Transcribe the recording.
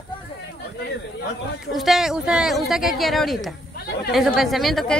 ¿Usted qué quiere ahorita? En su pensamiento, ¿qué